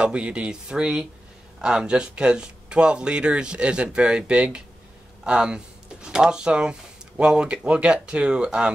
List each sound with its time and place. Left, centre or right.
0.0 s speech: centre